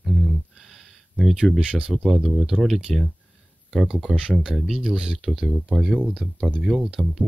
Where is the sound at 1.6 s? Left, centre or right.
Right.